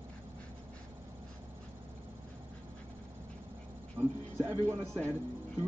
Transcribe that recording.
So everyone has said.